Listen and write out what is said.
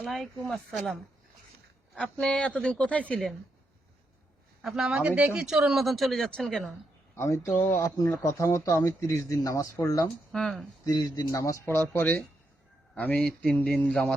ওয়ালাইকুম আসসালাম। আপনি এতদিন কোথায় ছিলেন? আপনি আমাকে দেখি চোরের মতন চলে যাচ্ছেন কেন? আমি তো আপনার কথা মতো আমি 30 দিন নামাজ পড়লাম। 30 দিন নামাজ পড়ার পরে আমি 3 দিন জামাত।